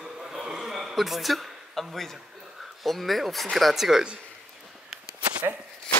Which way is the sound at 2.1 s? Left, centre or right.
Centre.